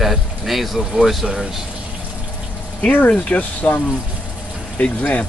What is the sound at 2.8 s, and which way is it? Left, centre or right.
Speech, left.